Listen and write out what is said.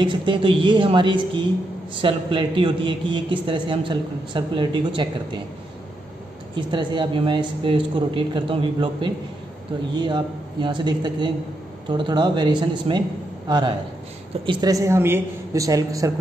देख सकते हैं। तो ये हमारी इसकी सर्कुलरिटी होती है कि ये किस तरह से हम सर्कुलरिटी को चेक करते हैं। तो इस तरह से आप ये मैं इस पर इसको रोटेट करता हूँ we block पे, तो ये आप यहाँ से देख सकते हैं थोड़ा थोड़ा वेरिएशन इसमें आ रहा है। तो इस तरह से हम ये जो सेल।